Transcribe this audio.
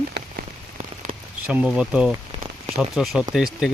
সম্ভবত 1723 থেকে।